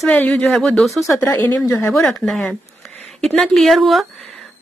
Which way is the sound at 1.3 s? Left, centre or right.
Left.